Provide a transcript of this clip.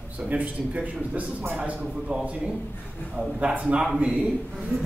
Some interesting pictures. This is my high school football team. That's not me.